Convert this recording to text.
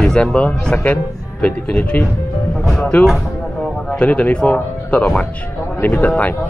December 2nd, 2023 to 2024, 3rd of March. Limited time.